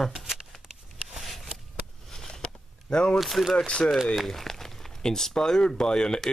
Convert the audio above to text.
Now what's the back say? Inspired by an